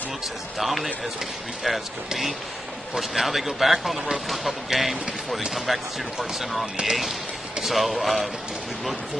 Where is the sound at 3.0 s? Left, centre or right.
Centre.